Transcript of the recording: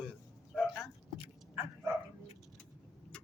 Ah.